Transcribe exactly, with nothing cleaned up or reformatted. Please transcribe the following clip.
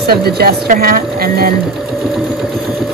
Of the jester hat, and then.